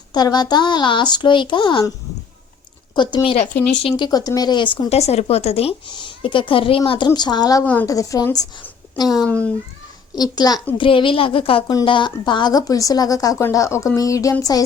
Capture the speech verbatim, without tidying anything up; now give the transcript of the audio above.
తర్వాత లాస్ట్లో ఇక కొత్తిమీర, ఫినిషింగ్కి కొత్తిమీర వేసుకుంటే సరిపోతుంది. ఇక కర్రీ మాత్రం చాలా బాగుంటుంది ఫ్రెండ్స్. ఇట్లా గ్రేవీ లాగా కాకుండా, బాగా పులుసులాగా కాకుండా ఒక మీడియం సైజ్.